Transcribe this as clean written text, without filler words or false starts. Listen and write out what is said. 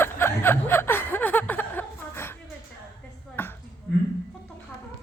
포토카드 찍을 때 어땠어요? 기분? 응? 포토카드.